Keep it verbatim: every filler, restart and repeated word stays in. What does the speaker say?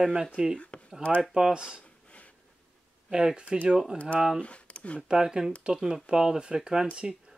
Met die high pass eigenlijk video gaan beperken tot een bepaalde frequentie.